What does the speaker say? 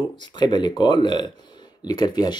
C'est très belle école اللي كان فيها.